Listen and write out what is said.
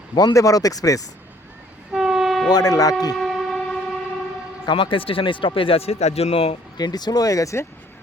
Vande Bharat Express. What a lucky. Kamakhya স্টেশনে stoppage আছে, তার জন্য ট্রেনটি স্লো হয়ে গেছে।